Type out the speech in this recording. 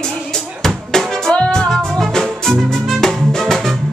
Oh.